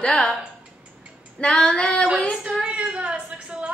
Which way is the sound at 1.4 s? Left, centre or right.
Left.